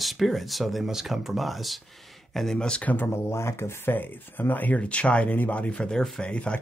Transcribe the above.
Spirit, so they must come from us, and they must come from a lack of faith. I'm not here to chide anybody for their faith. I